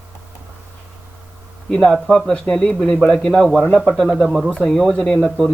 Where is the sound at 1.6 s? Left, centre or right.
Centre.